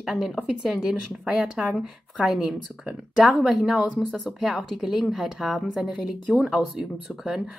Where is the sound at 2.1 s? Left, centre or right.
Centre.